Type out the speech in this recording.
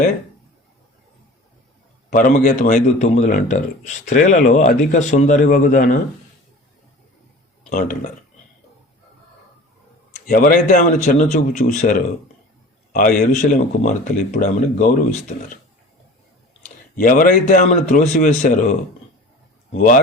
పరమగీతం 5:9 అంటారు, స్త్రీలలో అధిక సుందరి వగుదానా అంటున్నారు. ఎవరైతే ఆమెను చిన్న చూపు చూశారో ఆ యెరూషలేము కుమార్తెలు ఇప్పుడు ఆమెను గౌరవిస్తున్నారు. ఎవరైతే ఆమెను త్రోసివేశారో వారు.